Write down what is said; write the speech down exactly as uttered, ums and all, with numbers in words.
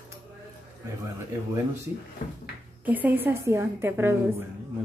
Es bueno, es bueno, sí. ¿Qué sensación te produce? Muy bueno, muy